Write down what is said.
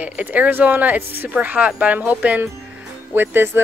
It's Arizona, it's super hot, but I'm hoping with this